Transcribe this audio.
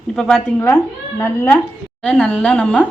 இப்போ பார்த்தீங்களா, நல்லா நல்லா நம்ம.